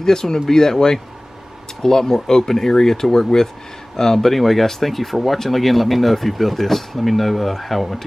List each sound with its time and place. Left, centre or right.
0.0 s speech: left
4.3 s speech: centre